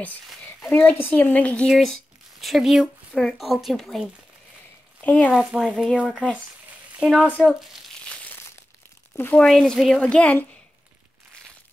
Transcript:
I really like to see a Megaguirus tribute for All Too Plain. And yeah, that's my video request. And also, before I end this video again,